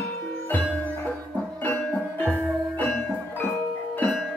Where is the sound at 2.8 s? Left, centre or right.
Centre.